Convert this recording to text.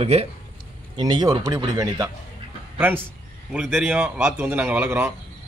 இன்றைக்கி ஒரு புடி பிடிக்க வேண்டியது தான். ஃப்ரெண்ட்ஸ், உங்களுக்கு தெரியும் வாத்து வந்து நாங்கள் வளர்க்குறோம்.